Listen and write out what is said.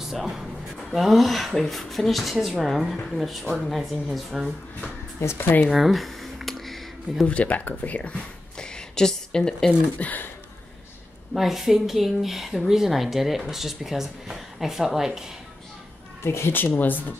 We've finished his room, pretty much organizing his room, his playroom. We moved it back over here. Just in my thinking, the reason I did it was just because I felt like the kitchen was